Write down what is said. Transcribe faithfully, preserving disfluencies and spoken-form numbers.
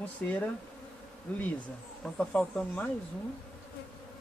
Com cera lisa. Então tá faltando mais um.